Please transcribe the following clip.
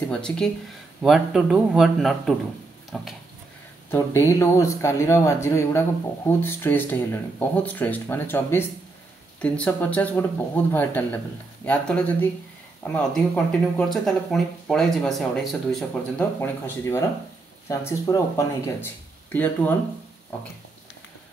ଅଛି କି what to do, what not to do, okay? ତ ଡେ ଲୋଜ୍ କାଲିର ଆଉ ଆଜିର ଏଗୁଡ଼ାକ ବହୁତ ଷ୍ଟ୍ରେସ୍ଡ ହେଇଗଲେଣି, ବହୁତ ଷ୍ଟ୍ରେସ୍ଡ। ମାନେ 24,350 ଗୋଟେ ବହୁତ ଭାଇଟାଲ ଲେଭେଲ୍। ୟା ତଳେ ଯଦି ଆମେ ଅଧିକ କଣ୍ଟିନ୍ୟୁ କରୁଛେ, ତାହେଲେ ପୁଣି ପଳେଇ ଯିବା ସେ 250 200 ପର୍ଯ୍ୟନ୍ତ, ପୁଣି ଖସିଯିବାର ଚାନ୍ସେସ୍ ପୁରା ଓପନ୍ ହେଇକି ଅଛି। Clear to all? Okay.